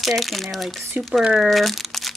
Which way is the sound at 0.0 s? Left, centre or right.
Centre.